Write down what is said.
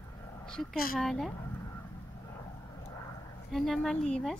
Shukarala. Hanamaliva.